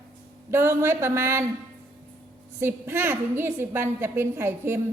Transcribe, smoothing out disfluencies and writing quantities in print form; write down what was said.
ดองไว้ประมาณ 15-20 วันจะเป็นไข่เค็ม